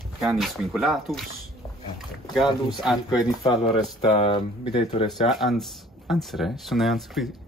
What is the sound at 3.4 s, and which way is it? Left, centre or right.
Speech, centre.